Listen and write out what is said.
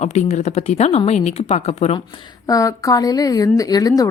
அப்படிங்கிறத பற்றி தான் நம்ம இன்றைக்கி பார்க்க போகிறோம். காலையில் எழுந்த.